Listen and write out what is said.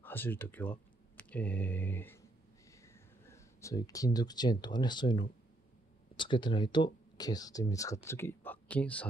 走るときは、そういう金属チェーンとかね、そういうのつけてないと警察に見つかったとき罰金。